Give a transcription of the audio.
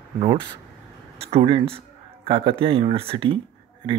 Notes. Students, Kakatiya University.